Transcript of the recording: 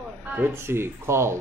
그렇지, call.